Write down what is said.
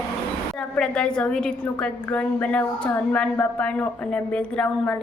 આપણે ગાઈઝ આવી રીતનું કંઈક ડ્રોઈંગ બનાવવું છે હનુમાન બાપાનું અને બેકગ્રાઉન્ડમાં.